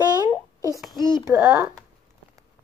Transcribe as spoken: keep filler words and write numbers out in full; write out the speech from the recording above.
Den ich liebe.